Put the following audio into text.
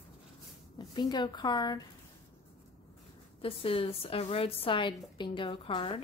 A bingo card. This is a roadside bingo card.